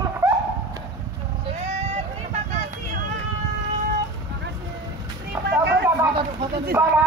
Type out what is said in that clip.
Terima kasih, Om. Terima kasih.